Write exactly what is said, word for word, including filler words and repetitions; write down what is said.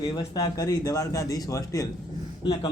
વ્યવસ્થા કરી દ્વારકાધીશ હોસ્ટેલ અને.